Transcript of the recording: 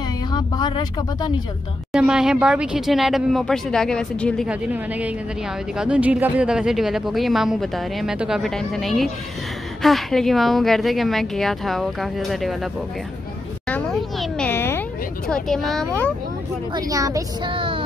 यहाँ बाहर रश का पता नहीं चलता। हम आए हैं बारबेक्यू नाइट। अभी मैं ऊपर से जाके वैसे झील दिखाती हूँ, मैंने कहा एक नज़र यहाँ भी दिखा दूँ। झील काफ़ी ज़्यादा वैसे डेवलप हो गई है, मामू बता रहे हैं, मैं तो काफ़ी टाइम से नहीं गई हाँ, लेकिन मामू कहते कि मैं गया था, वो काफ़ी ज़्यादा डेवलप हो गया। मामू ये मैं छोटे मामू और यहाँ पे।